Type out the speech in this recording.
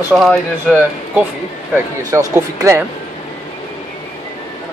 Zo haal je dus koffie. Kijk, hier zelfs koffiecrème.